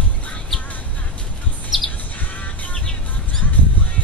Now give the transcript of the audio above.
(no speech)